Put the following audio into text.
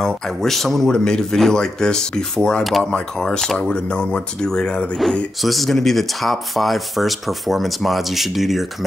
I wish someone would have made a video like this before I bought my car so I would have known what to do right out of the gate. So this is going to be the top 5 first performance mods you should do to your Camaro.